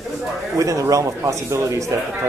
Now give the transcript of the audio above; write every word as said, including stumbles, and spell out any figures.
Within the realm of possibilities that the